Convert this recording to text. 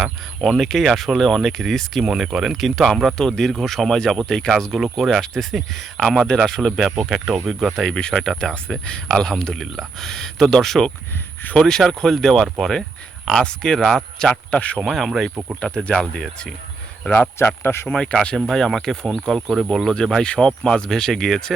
অনেকেই আসলে অনেক রিস্কি মনে করেন, কিন্তু আমরা তো দীর্ঘ সময় যাবত এই কাজগুলো করে আসতেছি, আমাদের আসলে ব্যাপক একটা অভিজ্ঞতা এই বিষয়টাতে আছে আলহামদুলিল্লাহ। তো দর্শক, সরিষার খোল দেওয়ার পরে আজকে রাত 4টার সময় আমরা এই পুকুরটাতে জাল দিয়েছি। রাত 4টার সময় কাশেম ভাই আমাকে ফোন কল করে বলল যে ভাই সব মাছ ভেসে গিয়েছে।